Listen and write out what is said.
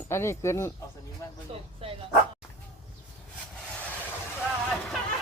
อันนี้ขึ้น เอาสนิมมาเบิ่ง ตกใส่หลัง